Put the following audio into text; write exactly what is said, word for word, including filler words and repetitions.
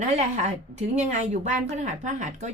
นั่นแหละค่ะ ถึงยังไงอยู่บ้านพฤหัสพฤหัสก็